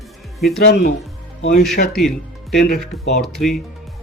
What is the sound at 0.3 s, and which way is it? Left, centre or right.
Speech, centre.